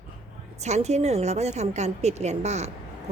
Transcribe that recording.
ชั้นที่ 1 เราก็จะทำการปิดเหรียญบาท